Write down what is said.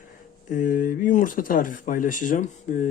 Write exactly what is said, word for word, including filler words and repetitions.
Ee, bir yumurta tarifi paylaşacağım. Ee,